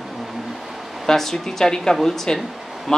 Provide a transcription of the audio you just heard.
তার স্মৃতিচারিকা বলছেন, মা।